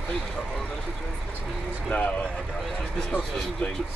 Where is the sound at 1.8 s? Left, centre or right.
Left.